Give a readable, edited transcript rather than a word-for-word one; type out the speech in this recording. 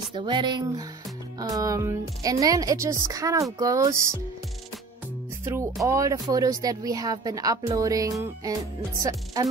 The wedding, and then it just kind of goes through all the photos that we have been uploading, and so, I